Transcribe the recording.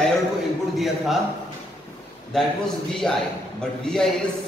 Diode को input दिया था, that was VI, but VI is